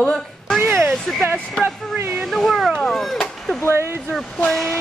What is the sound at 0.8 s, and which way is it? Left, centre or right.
Speech, centre.